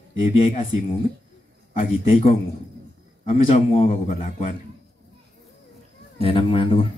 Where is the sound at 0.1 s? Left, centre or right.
Left.